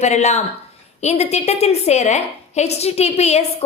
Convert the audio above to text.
பெறலாம். இந்த திட்டத்தில் சேர https.